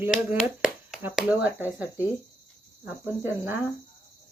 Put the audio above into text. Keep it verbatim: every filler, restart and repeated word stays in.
आपलं घर आपलं वाटायसाठी आपण त्यांना.